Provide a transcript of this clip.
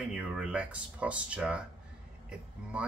You a relaxed posture, it might